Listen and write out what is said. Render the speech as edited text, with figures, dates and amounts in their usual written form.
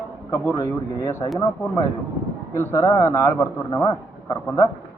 ಕಬ್ಬೂರು ಇವ್ರಿಗೆ ASIಗೆ ನಾವು ಫೋನ್ ಮಾಡಿದ್ವಿ. ಇಲ್ಲ ಸರ, ನಾಳೆ ಬರ್ತೀವಿ ನಾವು ಕರ್ಕೊಂಡ.